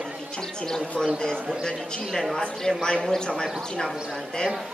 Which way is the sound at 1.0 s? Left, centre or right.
Centre.